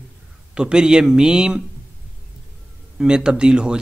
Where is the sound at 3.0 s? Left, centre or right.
Centre.